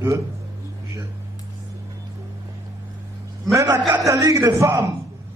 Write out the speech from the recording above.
De jeunes. Mais na kati ya Ligue des femmes.